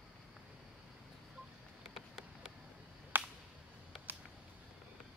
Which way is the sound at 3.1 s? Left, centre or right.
Right.